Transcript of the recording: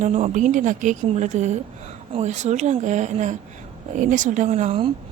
அப்படின்ட்டு நான் கேட்கும் பொழுது அவங்க சொல்கிறாங்க, என்ன சொல்கிறாங்கன்னா,